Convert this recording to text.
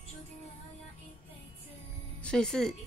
所以是。